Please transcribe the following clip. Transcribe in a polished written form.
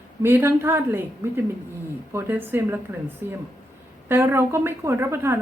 มีทั้งธาตุเหล็ก วิตามินอ e, โพแทสเซียมและแคลเซียม แต่เราก็ไม่ควรรับประทาน